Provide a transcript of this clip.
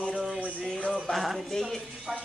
Little with little, but when they